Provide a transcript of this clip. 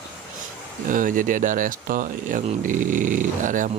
Jadi ada resto yang di area.